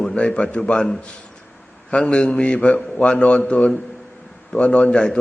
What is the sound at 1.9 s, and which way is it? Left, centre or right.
A man's voice, centre.